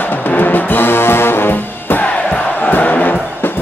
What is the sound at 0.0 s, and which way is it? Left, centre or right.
Music, left.